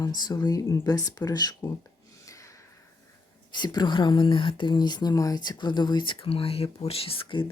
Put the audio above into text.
Фінансовий без перешкод. Всі програми негативні знімаються, кладовицька магія, порчі, скиди.